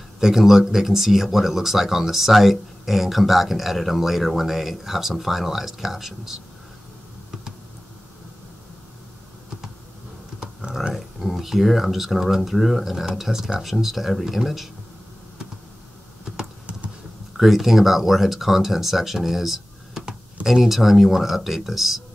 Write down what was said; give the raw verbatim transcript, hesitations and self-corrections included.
They can look, they can see what it looks like on the site and come back and edit them later when they have some finalized captions. All right, and here I'm just gonna run through and add test captions to every image. Great thing about Warhead's content section is anytime you wanna update this,